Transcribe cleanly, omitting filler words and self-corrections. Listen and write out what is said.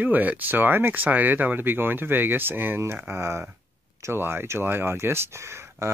Do it. So I'm excited. I'm going to be going to Vegas in July, August.